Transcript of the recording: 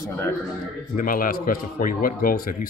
Back from here. And then my last question for you, what goals have you